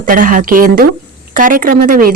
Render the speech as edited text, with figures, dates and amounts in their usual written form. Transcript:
ಒತ್ತಡ ಹಾಕಿ ಎಂದು ಕಾರ್ಯಕ್ರಮದ ವೇದಿಕೆ.